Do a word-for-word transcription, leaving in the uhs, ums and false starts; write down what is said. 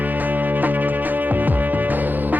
(no speech)